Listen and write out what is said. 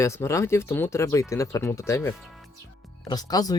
Смарагдів, тому треба йти на ферму тотемів. Розказую.